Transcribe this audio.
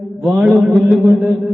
വാളും വില്ലും കൊണ്ട്.